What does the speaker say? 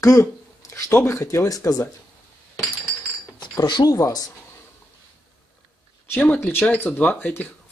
Что бы хотелось сказать. Спрошу вас, чем отличаются два этих